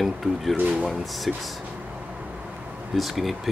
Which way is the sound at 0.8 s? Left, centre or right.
Centre.